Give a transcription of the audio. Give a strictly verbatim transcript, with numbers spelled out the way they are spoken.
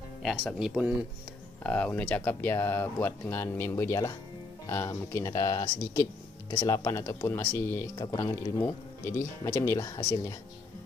Ya, sebab ni pun uh, owner cakap dia buat dengan member dia lah. Uh, mungkin ada sedikit kesilapan ataupun masih kekurangan ilmu. Jadi macam ni lah hasilnya.